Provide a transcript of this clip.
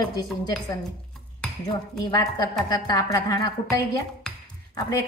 Allergy છે ઇન્જેક્શનની. જો એ વાત કરતાં કરતાં આપણા ધાણા કૂટાઈ ગયા. આપણે.